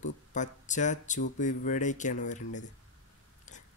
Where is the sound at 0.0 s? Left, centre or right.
Centre.